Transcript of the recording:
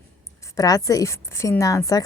W pracy i w finansach.